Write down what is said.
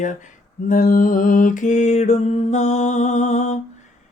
നൽകിയിടുന്ന.